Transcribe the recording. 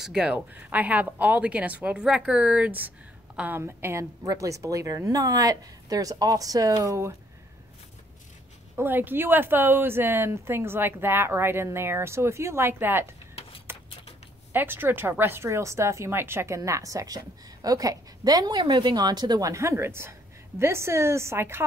Go. I have all the Guinness World Records and Ripley's Believe It or Not. There's also like UFOs and things like that right in there. So if you like that extraterrestrial stuff, you might check in that section. Okay, then we're moving on to the 100s. This is